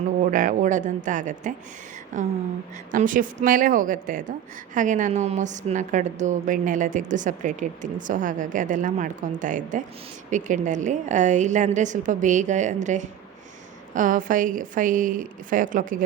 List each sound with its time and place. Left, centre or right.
0.3 s a woman's voice: right